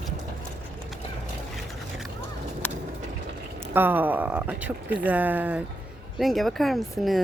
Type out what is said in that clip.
Aa, çok güzel. Renge bakar mısınız?